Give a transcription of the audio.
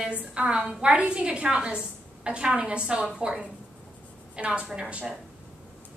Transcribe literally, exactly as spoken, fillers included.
Is um, why do you think accounting is, accounting is so important in entrepreneurship?